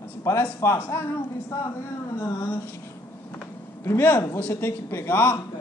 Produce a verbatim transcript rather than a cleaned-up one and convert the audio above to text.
Assim, parece fácil. Ah, não, quem está. Não, não, não. Primeiro, você tem que pegar.